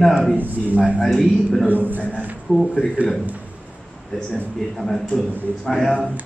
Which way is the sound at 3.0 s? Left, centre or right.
Right.